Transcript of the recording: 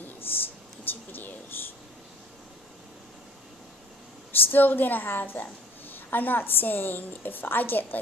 These YouTube videos. We're still gonna have them. I'm not saying if I get like